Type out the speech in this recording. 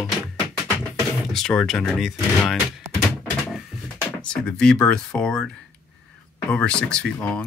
Storage underneath and behind. See the V-berth forward, over 6 feet long.